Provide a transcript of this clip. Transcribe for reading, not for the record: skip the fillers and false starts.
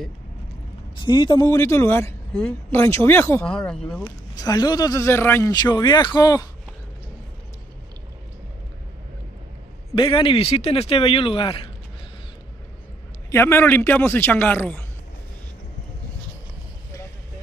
Sí, está muy bonito el lugar. Sí. Rancho Viejo. Ajá, Rancho Viejo. Saludos desde Rancho Viejo. Vengan y visiten este bello lugar. Ya mero limpiamos el changarro.